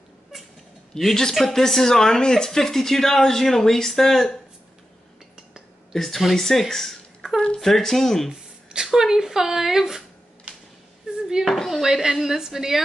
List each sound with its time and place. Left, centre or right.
0.9 s speech: centre
5.9 s speech: centre
8.3 s a sound: centre
11.4 s speech: centre
11.8 s a woman's voice: centre